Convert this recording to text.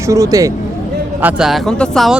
শুরুতে। আচ্ছা, এখন তো চাওয়া।